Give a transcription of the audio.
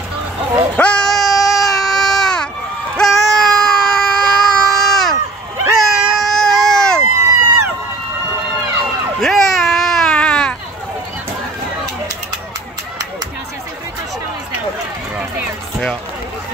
Ah! Ah! Ah! Yeah! Yeah.